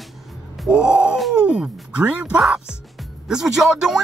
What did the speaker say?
Ooh, green pops. This what y'all doing?